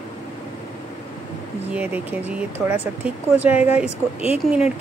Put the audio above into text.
ये देखिए जी, ये थोड़ा सा थिक हो जाएगा। इसको 1 मिनट।